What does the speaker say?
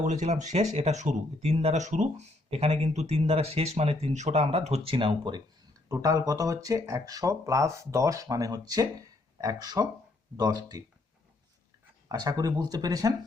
বলেছিলাম শেষ, এটা শুরু, 3 দ্বারা শুরু, এখানে কিন্তু 3 দ্বারা শেষ, মানে 300টা আমরা ধরছি না উপরে। টোটাল কত হচ্ছে? 100 প্লাস 10 মানে হচ্ছে 110টি। আশা করি বুঝতে পেরেছেন।